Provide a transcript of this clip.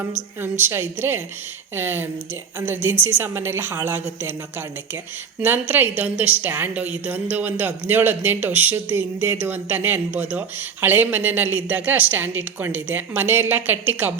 ಅಂಶ ಇದ್ದರೆ, ಅಂದರೆ ದಿನಸಿ ಸಾಮಾನೆಲ್ಲ ಹಾಳಾಗುತ್ತೆ ಅನ್ನೋ ಕಾರಣಕ್ಕೆ. ನಂತರ ಇದೊಂದು ಸ್ಟ್ಯಾಂಡು, ಇದೊಂದು ಒಂದು 17-18 ವರ್ಷದ ಹಿಂದೆದು ಅಂತಲೇ ಅನ್ಬೋದು. ಹಳೆ ಮನೆಯಲ್ಲಿದ್ದಾಗ ಸ್ಟ್ಯಾಂಡ್ ಇಟ್ಕೊಂಡಿದ್ದೆ. ಮನೆಯೆಲ್ಲ ಕಟ್ಟಿ.